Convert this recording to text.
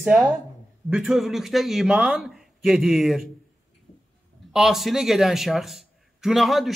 Bütövlükdə iman gedir. Asilik edən şəxs, günaha.